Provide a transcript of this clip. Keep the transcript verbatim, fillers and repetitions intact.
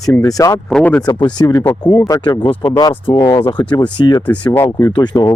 сімдесят. Проводиться посів ріпаку, так як господарство захотіло сіяти сівалкою точного.